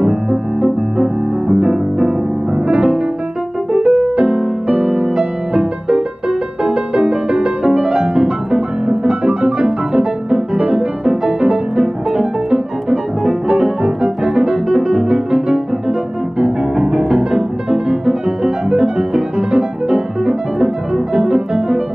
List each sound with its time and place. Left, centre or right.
0.0 s music: centre